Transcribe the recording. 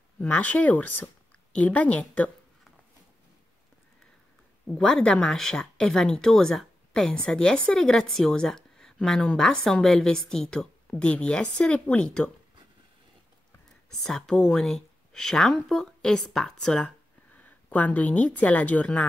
Masha e Orso, il bagnetto. Guarda Masha, è vanitosa, pensa di essere graziosa, ma non basta un bel vestito, devi essere pulito. Sapone, shampoo e spazzola. Quando inizia la giornata.